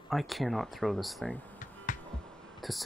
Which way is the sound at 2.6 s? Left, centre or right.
Centre.